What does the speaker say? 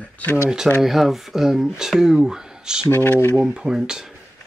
Right, I have two small 1.